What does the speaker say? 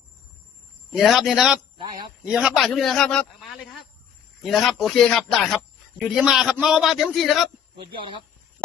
นี่นะครับนี่นะครับ ได้ครับ นี่นะครับบ้านอยู่นี่นะครับครับ มาเลยครับ นี่นะครับโอเคครับได้ครับ อยู่ดีมาครับเมามาเต็มที่นะครับ สุดยอดครับ